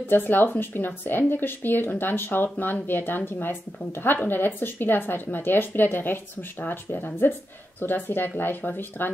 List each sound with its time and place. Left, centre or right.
0.0 s speech: left